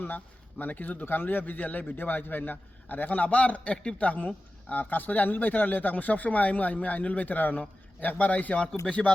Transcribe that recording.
না, মানে কিছু দোকান লইয়া বিজি আলে ভিডিও বানাইতে পারি না। আর এখন আবার অ্যাক্টিভ থাকমু, আর খাস করি আইনুল ভাই তারা লইয়া থাকমু সবসময়। আইমু আইনুল ভাই তারা। একবার আইছি, আমার খুব বেশি ভালা।